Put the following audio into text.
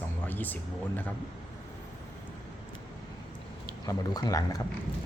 220 โวลต์นะครับ เรามาดูข้างหลังนะครับ